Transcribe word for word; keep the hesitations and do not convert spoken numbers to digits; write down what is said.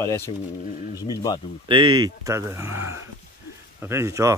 Parece uns milho maduros. Eita, danado. Tá vendo, gente, ó?